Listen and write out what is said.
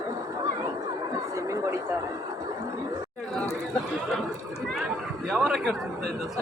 Swimming ಹೊಡಿತಾರೆ. ಯಾವ.